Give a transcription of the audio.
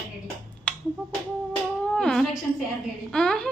Instructions ಯಾರು ಹೇಳಿ?